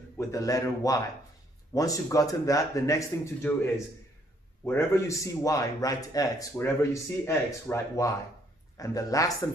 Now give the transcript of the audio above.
with the letter Y. Once you've gotten that, the next thing to do is wherever you see Y, write X. Wherever you see X, write Y. And the last and